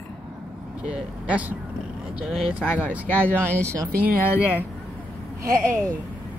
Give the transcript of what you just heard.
Yeah, that's I go to Sky Zone and there's some female there. Hey.